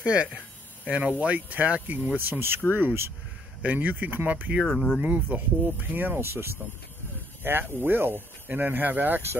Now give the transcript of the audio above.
Fit and a light tacking with some screws, and you can come up here and remove the whole panel system at will and then have access.